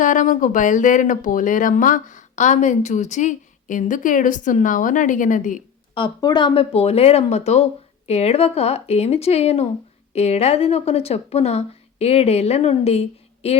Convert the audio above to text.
సంచారమునకు బయలుదేరిన పోలేరమ్మ ఆమెను చూచి ఎందుకు ఏడుస్తున్నావు అని అడిగినది. అప్పుడు ఆమె పోలేరమ్మతో, ఏడవక ఏమి చేయను? ఏడాదినొకను చొప్పున 7 ఏళ్ల నుండి